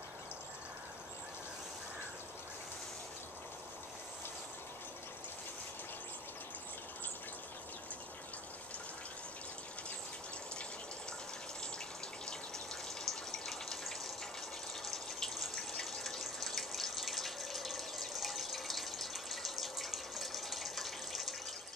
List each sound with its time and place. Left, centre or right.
13.0 s water: centre